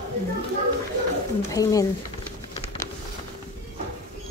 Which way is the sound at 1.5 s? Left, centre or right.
Centre.